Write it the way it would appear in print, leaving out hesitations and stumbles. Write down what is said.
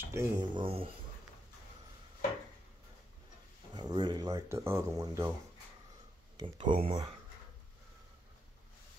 Steam room. I really like the other one though. Can pull my